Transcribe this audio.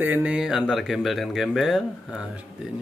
Ini antara gembel dengan gembel. Nah, seperti ini.